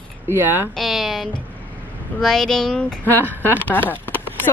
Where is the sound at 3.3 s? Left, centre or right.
Left.